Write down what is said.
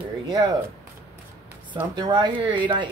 Yeah. Something right here.